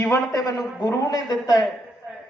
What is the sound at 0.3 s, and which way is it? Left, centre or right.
A woman's voice, left.